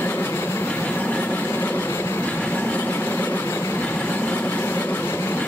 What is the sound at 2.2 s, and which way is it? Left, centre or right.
Train, left.